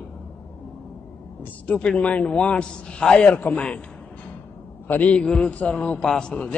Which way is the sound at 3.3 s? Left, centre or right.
Left.